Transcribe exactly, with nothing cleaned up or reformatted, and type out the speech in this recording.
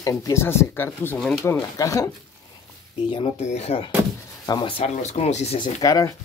Empieza a secar tu cemento en la caja y ya no te deja amasarlo. Es como si se secara.